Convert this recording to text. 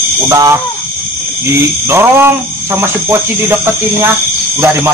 Udah didorong sama si Poci dideketinnya, udah.